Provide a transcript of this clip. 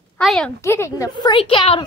I am getting the freak out of